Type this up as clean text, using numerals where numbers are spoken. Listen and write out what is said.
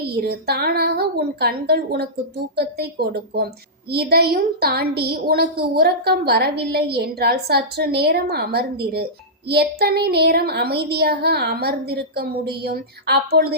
இரு. தானாக உன் கண்கள் உனக்கு தூக்கத்தை கொடுக்கும். இதையும் தாண்டி உனக்கு உறக்கம் வரவில்லை என்றால் சற்று நேரம் அமர்ந்திரு. எத்தனை நேரம் அமைதியாக அமர்ந்திருக்க முடியும்? அப்பொழுது.